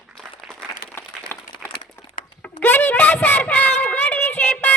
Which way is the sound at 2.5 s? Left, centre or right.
Left.